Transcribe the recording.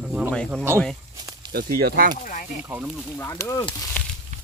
คนมาใหม่ คนมาใหม่ เจ้าที่เจ้าทาง กินข้าวนำลูกนำหลานเด้อ